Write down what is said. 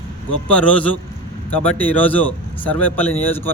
గొప్ప రోజు. కాబట్టి ఈరోజు సర్వేపల్లి నియోజకవర్గ.